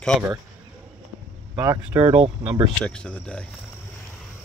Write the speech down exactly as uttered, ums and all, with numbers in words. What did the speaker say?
Cover. Box turtle number six of the day.